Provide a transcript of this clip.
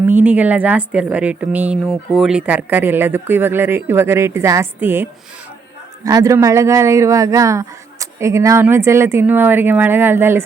ಮೀನಿಗೆಲ್ಲ ಜಾಸ್ತಿ ಅಲ್ವಾ ರೇಟು? ಮೀನು, ಕೋಳಿ, ತರಕಾರಿ ಎಲ್ಲದಕ್ಕೂ ಇವಾಗ ರೇಟ್ ಜಾಸ್ತಿಯೇ. ಆದರೂ ಮಳೆಗಾಲ ಇರುವಾಗ ಈಗ ನಾನ್ ವೆಜ್ ಎಲ್ಲ ತಿನ್ನುವವರಿಗೆ ಮಳೆಗಾಲದಲ್ಲಿ.